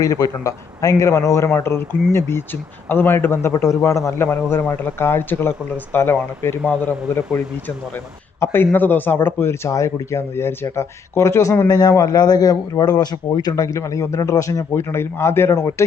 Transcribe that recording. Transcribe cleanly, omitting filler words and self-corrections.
പോയിട്ടുണ്ടോ? ഭയങ്കര മനോഹരമായിട്ടുള്ള ഒരു കുഞ്ഞു ബീച്ചും അതുമായിട്ട് ബന്ധപ്പെട്ട ഒരുപാട് നല്ല മനോഹരമായിട്ടുള്ള കാഴ്ചകളൊക്കെ ഉള്ളൊരു സ്ഥലമാണ് പെരുമാതുറ മുതലപ്പൊഴി ബീച്ച് എന്ന് പറയുന്നത്. അപ്പോൾ ഇന്നത്തെ ദിവസം അവിടെ പോയി ഒരു ചായ കുടിക്കാമെന്ന് വിചാരിച്ചേട്ടാ. കുറച്ച് ദിവസം മുന്നേ ഞാൻ അല്ലാതെയൊക്കെ ഒരുപാട് പ്രാവശ്യം പോയിട്ടുണ്ടെങ്കിലും അല്ലെങ്കിൽ ഒന്ന് രണ്ട് പ്രാവശ്യം ഞാൻ പോയിട്ടുണ്ടെങ്കിലും ആദ്യമായിട്ടാണ് ഒറ്റ.